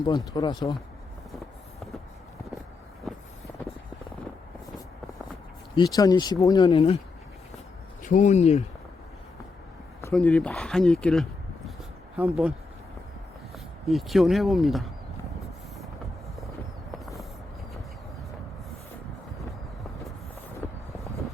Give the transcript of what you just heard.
한번 돌아서 2025년에는 좋은 일, 그런 일이 많이 있기를 한번 기원해 봅니다.